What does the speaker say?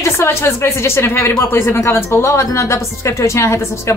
Thank you so much for this great suggestion. If you have any more, please leave in the comments below. And do not double subscribe to our channel, hit the subscribe